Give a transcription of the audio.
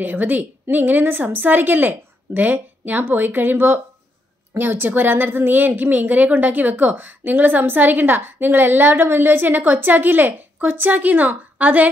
രേവതി, നീ ഇങ്ങനെയൊന്നും സംസാരിക്കല്ലേ. ദേ ഞാൻ പോയി കഴിയുമ്പോൾ ഞാൻ ഉച്ചക്ക് വരാൻ നേരത്ത് നീ എനിക്ക് മീൻകറിയൊക്കെ ഉണ്ടാക്കി വെക്കോ? നിങ്ങൾ സംസാരിക്കണ്ട. നിങ്ങൾ എല്ലാവരുടെ മുന്നിൽ വെച്ച് എന്നെ കൊച്ചാക്കിയില്ലേ? കൊച്ചാക്കിന്നോ? അതെ.